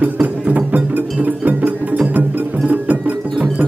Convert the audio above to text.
(no speech)